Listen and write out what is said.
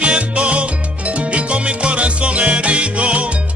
Y con mi corazón herido.